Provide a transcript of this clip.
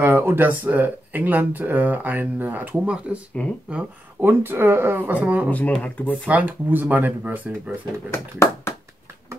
Und dass England eine Atommacht ist. Ja. Und was haben wir noch? Busemann hat Geburtstag. Frank Busemann, Happy Birthday, Happy Birthday, Happy Birthday to you.